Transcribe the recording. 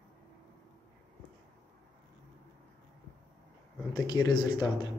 Ось такий результат.